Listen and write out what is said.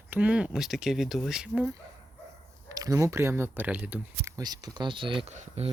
Тому ось таке відео зніму. Тому приємного перегляду. Ось показую, як.